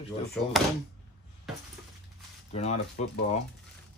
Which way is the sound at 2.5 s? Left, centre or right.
Centre.